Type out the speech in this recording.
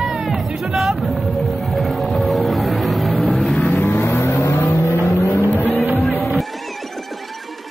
C'est jeune homme.